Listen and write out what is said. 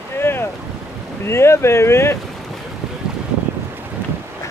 Yeah. Yeah, baby.